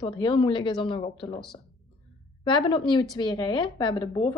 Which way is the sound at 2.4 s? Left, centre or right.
Centre.